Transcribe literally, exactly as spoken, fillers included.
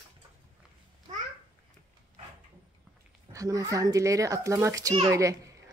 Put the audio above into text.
Hanımefendileri atlamak için böyle.